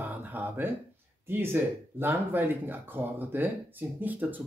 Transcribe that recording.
Habe. Diese langweiligen Akkorde sind nicht dazu